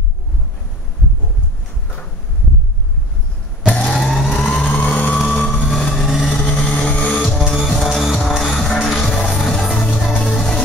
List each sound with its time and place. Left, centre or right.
3.6 s a sound: left
4.0 s vehicle: centre
5.7 s vehicle: centre
6.0 s vehicle: centre
6.4 s vehicle: left
7.2 s music: centre